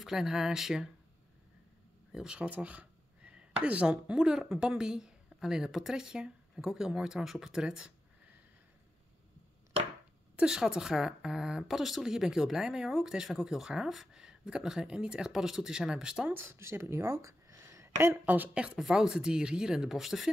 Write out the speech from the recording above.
Klein haasje. Heel schattig. Dit is dan moeder Bambi. Alleen het portretje. Vind ik ook heel mooi trouwens, zo'n portret. De schattige paddenstoelen. Hier ben ik heel blij mee ook. Deze vind ik ook heel gaaf. Want ik heb nog niet echt paddenstoeltjes in mijn bestand. Dus die heb ik nu ook. En als echt wouddier hier in de bos te vinden.